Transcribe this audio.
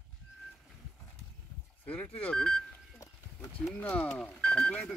Secretary గారు, ఒక చిన్న కంప్లైంట్.